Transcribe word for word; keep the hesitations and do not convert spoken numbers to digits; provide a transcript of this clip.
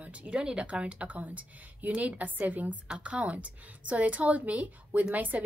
You don't need a current account, you need a savings account. So they told me with my savings.